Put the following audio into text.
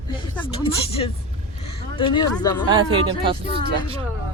Sütlaç yiyeceğiz. Dönüyoruz ama. En sevdiğim tatlı sütlaç.